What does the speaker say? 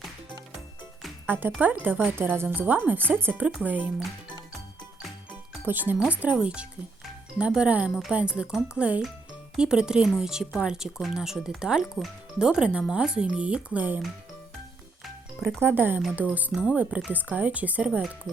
А тепер давайте разом з вами все це приклеїмо. Почнемо з травички. Набираємо пензликом клей і, притримуючи пальчиком нашу детальку, добре намазуємо її клеєм. Прикладаємо до основи, притискаючи серветкою.